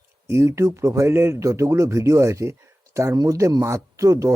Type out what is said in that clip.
YouTube প্রোফাইলের যতগুলো video আছে তার মধ্যে মাত্র 10।